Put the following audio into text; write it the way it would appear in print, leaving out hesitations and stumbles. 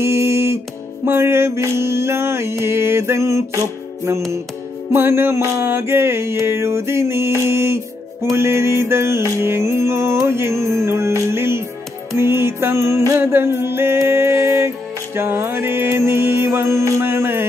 മഴവില്ലായേതൻ സ്വപ്നം മനമാകെ എഴുതി നീ. പുലരിതൾ എങ്ങോ എന്നുള്ളിൽ നീ തന്നതല്ലേ. ചാരേ നീ വന്നണ.